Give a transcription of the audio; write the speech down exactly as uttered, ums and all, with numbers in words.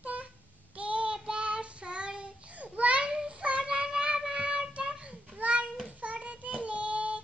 The table full, one for the water, one for the lake.